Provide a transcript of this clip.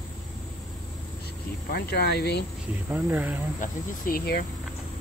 Just keep on driving. Keep on driving. Nothing to see here.